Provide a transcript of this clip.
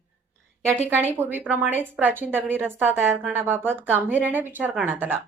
या ठिकाणी पूर्वीप्रमाणेच प्राचीन दगडी रस्ता तयार करण्याबाबत गांभीर्याने विचार करण्यात आला.